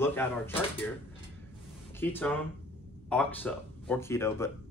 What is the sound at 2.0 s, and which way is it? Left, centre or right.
Speech, centre.